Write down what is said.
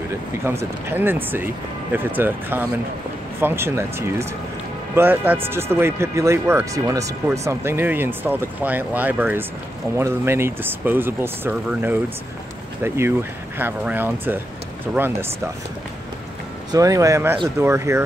It becomes a dependency if it's a common function that's used, but that's just the way Pipulate works. You want to support something new, you install the client libraries on one of the many disposable server nodes that you have around to run this stuff. So anyway, I'm at the door here.